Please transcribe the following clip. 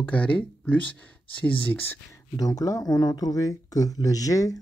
Au carré plus 6x. Donc là, on a trouvé que le g.